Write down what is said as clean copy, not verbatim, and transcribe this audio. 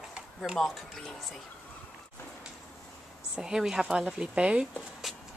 Remarkably easy. So here we have our lovely Boo.